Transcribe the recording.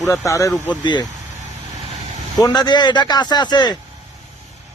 পুরা তারের উপর দিয়ে। কোনটা দিয়ে? এটা কাছে আছে।